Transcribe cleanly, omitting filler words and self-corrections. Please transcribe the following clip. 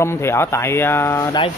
Thì ở tại đây.